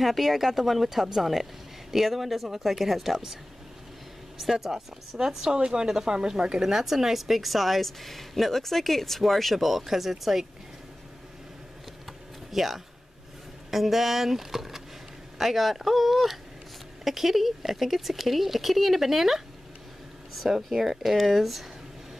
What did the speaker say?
Happy I got the one with tubs on it. The other one doesn't look like it has tubs. So that's awesome. So that's totally going to the farmer's market, and that's a nice big size. And it looks like it's washable because it's like, yeah. And then I got, oh, a kitty. I think it's a kitty. A kitty and a banana. So here is